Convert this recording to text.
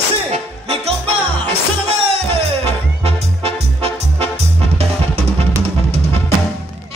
Sí, mi compa, ¡sálale!